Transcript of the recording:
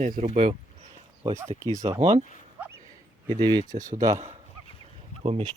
Зробив ось такий загон. І дивіться, сюди поміщ.